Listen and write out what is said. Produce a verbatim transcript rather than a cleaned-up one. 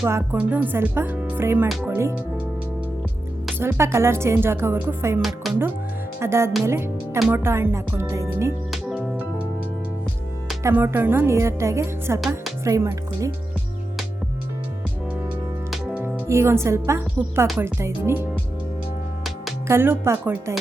ಹಾಕ್ಕೊಂಡು ಒಂದು ಸ್ವಲ್ಪ ಫ್ರೈ ಮಾಡ್ಕೊಳ್ಳಿ. ಸ್ವಲ್ಪ ಕಲರ್ ಚೇಂಜ್ ಆಗೋವರೆಗೂ ಫ್ರೈ ಮಾಡಿಕೊಂಡು ಅದಾದಮೇಲೆ ಟೊಮೊಟೊ ಹಣ್ಣು ಹಾಕ್ಕೊತಾ ಇದ್ದೀನಿ. ಟೊಮೊಟೊ ಹಣ್ಣು ನೀಟಾಗಿ ಸ್ವಲ್ಪ ಫ್ರೈ ಮಾಡ್ಕೊಳ್ಳಿ. ಈಗ ಒಂದು ಸ್ವಲ್ಪ ಉಪ್ಪು ಹಾಕ್ಕೊಳ್ತಾ ಇದ್ದೀನಿ, ಕಲ್ಲುಪ್ಪು ಹಾಕ್ಕೊಳ್ತಾ.